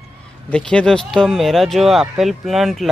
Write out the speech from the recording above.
देखिए दोस्तों, मेरा जो एप्पल प्लांट।